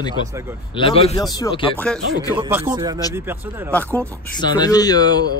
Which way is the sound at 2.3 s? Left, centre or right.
Centre.